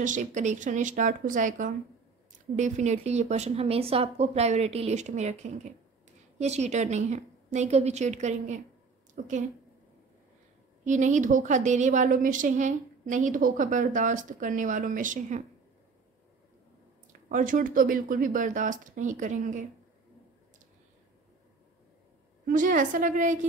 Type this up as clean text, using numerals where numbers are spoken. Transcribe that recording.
Relationship connection start हो जाएगा। Definitely ये पर्सन हमेशा आपको प्रायोरिटी लिस्ट में रखेंगे। ये चीटर नहीं है, नहीं कभी चीट करेंगे। ओके, ये नहीं धोखा देने वालों में से हैं, नहीं धोखा बर्दाश्त करने वालों में से हैं, और झूठ तो बिल्कुल भी बर्दाश्त नहीं करेंगे। मुझे ऐसा लग रहा है कि